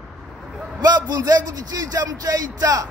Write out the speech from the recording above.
Vabvunzei kuti chii chamuchaita.